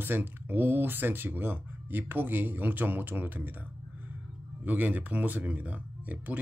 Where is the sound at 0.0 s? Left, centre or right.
Right.